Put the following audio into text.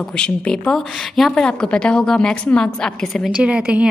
Question paper. यहाँ पर आपको पता होगा मैक्सिमम मार्क्स आपके 70 रहते हैं।